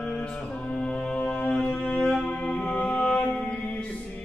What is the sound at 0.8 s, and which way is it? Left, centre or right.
Music, centre.